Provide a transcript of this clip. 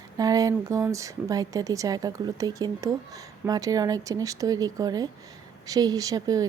নারায়ণগঞ্জ বা ইত্যাদি জায়গাগুলোতেই কিন্তু মাটির অনেক জিনিস তৈরি করে, সেই হিসাবে।